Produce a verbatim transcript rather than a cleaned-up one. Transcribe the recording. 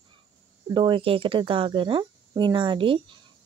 ඩෝ එක ඒකට දාගෙන විනාඩි.